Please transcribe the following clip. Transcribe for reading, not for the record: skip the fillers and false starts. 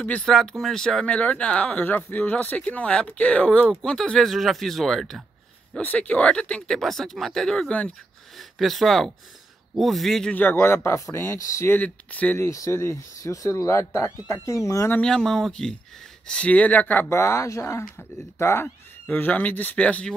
Substrato comercial é melhor? Não, eu já sei que não é, porque eu quantas vezes eu já fiz horta? Eu sei que horta tem que ter bastante matéria orgânica. Pessoal, o vídeo de agora para frente, se o celular tá aqui, tá queimando a minha mão aqui. Se ele acabar, já tá? Eu já me despeço de